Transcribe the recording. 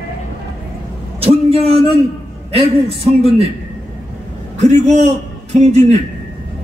존경하는 애국 성도님, 그리고 동지님.